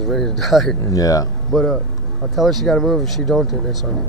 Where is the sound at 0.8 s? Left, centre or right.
Left.